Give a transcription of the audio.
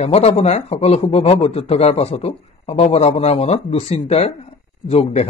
প্ৰেমত আপোনাৰ সকলো শুভ ভাৱ অটুট থকাৰ পাছতো অবাবত আপোনাৰ মনত দুশ্চিন্তাৰ যোগ দেখা।